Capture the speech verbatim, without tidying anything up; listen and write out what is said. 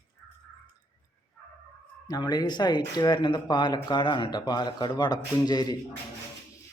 നമ്മൾ ഈ സൈറ്റ് വരുന്നത് പാലക്കാടാണ് കേട്ടോ, പാലക്കാട് വടക്കുംചേരി.